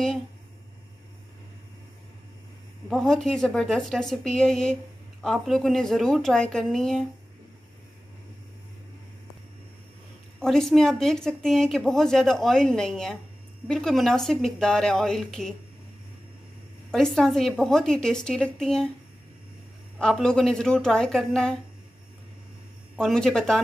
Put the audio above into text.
बहुत ही ज़बरदस्त रेसिपी है ये, आप लोगों ने ज़रूर ट्राई करनी है। और इसमें आप देख सकते हैं कि बहुत ज़्यादा ऑयल नहीं है, बिल्कुल मुनासिब मिकदार है ऑयल की। और इस तरह से ये बहुत ही टेस्टी लगती हैं। आप लोगों ने ज़रूर ट्राई करना है और मुझे बताना।